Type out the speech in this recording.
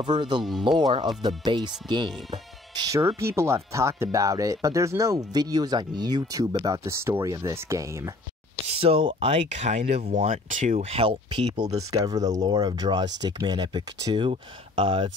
The lore of the base game. Sure, people have talked about it, but there's no videos on YouTube about the story of this game. So I kind of want to help people discover the lore of Draw a Stickman Epic 2.